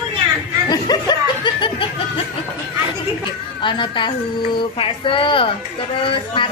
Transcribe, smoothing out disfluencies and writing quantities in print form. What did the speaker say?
Ono tahu bakso, terus.